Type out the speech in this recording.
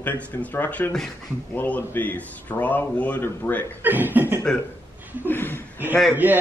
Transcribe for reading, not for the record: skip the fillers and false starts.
Pig's construction, what'll it be? Straw, wood, or brick? Hey,